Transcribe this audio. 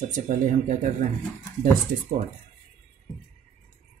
सबसे पहले हम क्या कर रहे हैं, डस्ट इसको हटा।